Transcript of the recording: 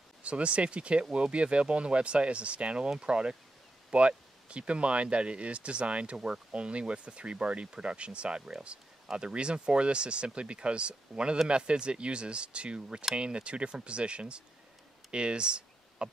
So this safety kit will be available on the website as a standalone product, but keep in mind that it is designed to work only with the 3Barty production side rails. The reason for this is simply because one of the methods it uses to retain the two different positions is a